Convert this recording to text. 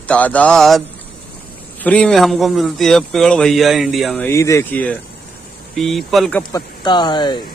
तादाद फ्री में हमको मिलती है पेड़ भैया इंडिया में। ये देखिए पीपल का पत्ता है।